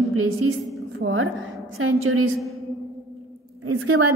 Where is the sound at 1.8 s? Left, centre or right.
Right.